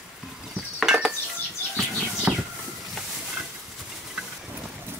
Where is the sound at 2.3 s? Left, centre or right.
Centre.